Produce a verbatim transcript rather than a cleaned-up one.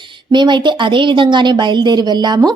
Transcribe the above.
మేమైతే అదే విధంగానే బయలుదేరి వెళ్ళాము.